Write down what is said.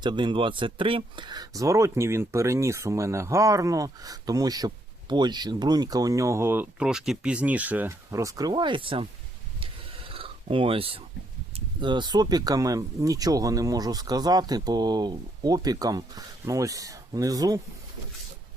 21-23. Зворотній він переніс у мене гарно, тому що брунька у нього трошки пізніше розкривається. Ось. З опіками нічого не можу сказати по опікам. Ну, ось внизу.